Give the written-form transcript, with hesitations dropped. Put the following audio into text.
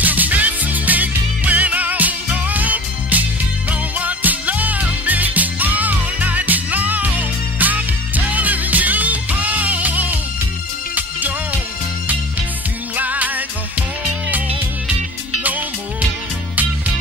To miss me when I'm gone. No one to love me all night long. I'm telling you, home don't seem like a home no more.